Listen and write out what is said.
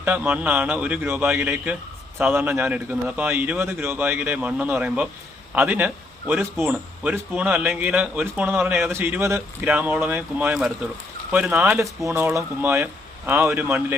മണ്ണാണ് ഒരു ഗ്രോ ബാഗിലേക്ക് സാധാരണ ഞാൻ എടുക്കുന്നത്. അപ്പോൾ ആ 20 ഗ്രോ ബാഗിലെ മണ്ണെന്ന് പറയുമ്പോൾ അതിന് ഒരു സ്പൂണ് അല്ലെങ്കിൽ ഒരു സ്പൂൺ എന്ന് പറഞ്ഞാൽ ഏകദേശം 20 ഗ്രാമോളമേ കുമ്മായം വരത്തുള്ളൂ. അപ്പോൾ ഒരു 4 സ്പൂണോളം കുമ്മായം ആ ഒരു മണ്ണിലേക്ക്.